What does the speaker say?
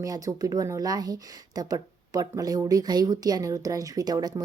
मी आज उपीट बनवलं आहे. तर पटपट मला एवढी घाई होती आणि रुद्रांश बी तेवढ्यात.